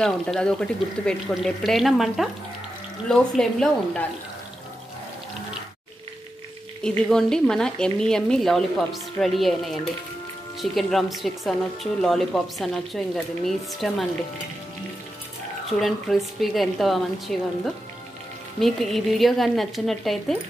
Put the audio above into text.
ఉంటుంది. అది ఒకటి గుర్తుపెట్టుకోండి, ఎప్పుడైనా మంట లో ఫ్లేమ్లో ఉండాలి. ఇదిగోండి మన ఎమ్మీ ఎమ్మీ లాలీపాప్స్ రెడీ అయినాయండి. Chicken drum sticks అనొచ్చు, లాలీపాప్స్ అనొచ్చు, ఇంకా అది మీ ఇష్టం అండి. చూడండి క్రిస్పీగా ఎంత మంచిగా ఉందో. మీకు ఈ వీడియో కానీ నచ్చినట్టయితే